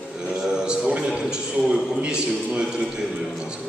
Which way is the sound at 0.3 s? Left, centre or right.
Centre.